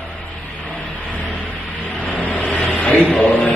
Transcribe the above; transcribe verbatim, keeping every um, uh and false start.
Thấy bộ.